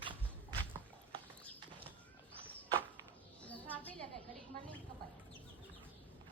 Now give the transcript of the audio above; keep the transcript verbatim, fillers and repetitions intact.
ચા પી લે, કઈ ઘડીકમાં નહીં કપાય.